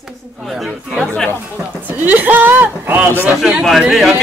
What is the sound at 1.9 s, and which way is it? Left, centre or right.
Speech, right.